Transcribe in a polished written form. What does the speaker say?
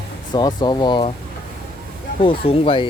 สสว ผู้สูงวัย